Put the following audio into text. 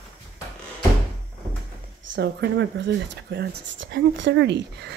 So according to my brother, that's been going on since 10:30.